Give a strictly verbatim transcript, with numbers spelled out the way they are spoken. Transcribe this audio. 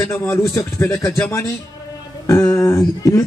Na maharusi wakitupeleka Germany. Ah.